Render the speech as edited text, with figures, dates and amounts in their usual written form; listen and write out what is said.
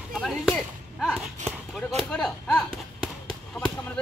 Come on, easy. Huh? Go, go, go, go. Huh? Come on, come on.